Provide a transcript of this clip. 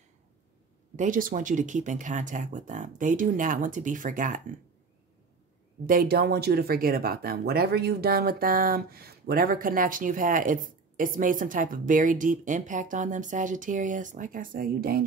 They just want you to keep in contact with them. They do not want to be forgotten. They don't want you to forget about them. Whatever you've done with them, whatever connection you've had, it's made some type of very deep impact on them, Sagittarius. Like I said, you dangerous.